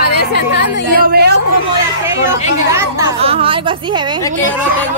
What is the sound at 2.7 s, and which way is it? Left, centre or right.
Speech, centre.